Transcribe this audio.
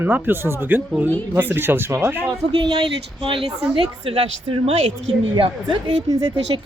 Ne yapıyorsunuz bugün? Bu nasıl bir çalışma var? Bugün Yaylacık Mahallesi'nde kısırlaştırma etkinliği yaptık. Hepinize teşekkür.